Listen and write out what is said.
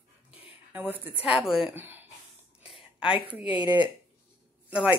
And with the tablet, I created like